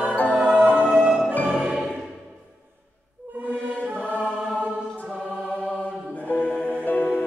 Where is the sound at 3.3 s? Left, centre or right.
Right.